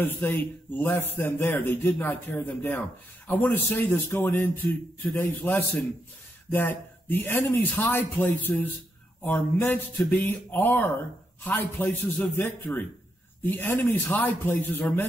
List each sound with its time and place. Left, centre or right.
0.0 s a man's voice: left